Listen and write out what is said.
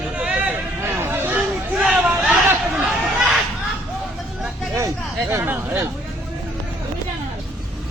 এই।